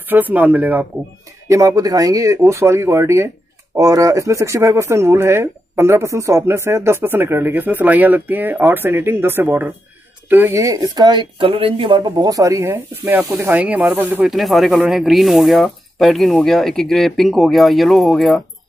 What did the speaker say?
Fresh माल मिलेगा आपको। ये हम आपको दिखाएंगे, ओसवाल की क्वालिटी है और इसमें 65% वूल है, 15% सॉफ्टनेस है, 10% एक्रेलिक है। इसमें सिलाइयाँ लगती हैं, 8 से नीटिंग, 10 से बॉर्डर। तो ये इसका एक कलर रेंज भी हमारे पास बहुत सारी है। इसमें आपको दिखाएंगे, हमारे पास देखो इतने सारे कलर हैं। ग्रीन हो गया, पैरेट ग्रीन हो गया, एक ग्रे पिंक हो गया, येलो हो गया।